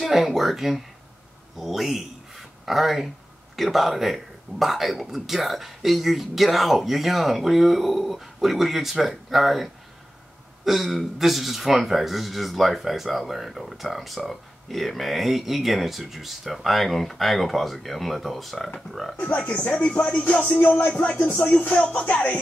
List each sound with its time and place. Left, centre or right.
0.0 s speech: centre
19.1 s speech: left
21.6 s speech: left